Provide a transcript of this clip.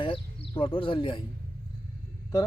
या प्लॉटवर झालेली आहे. तर.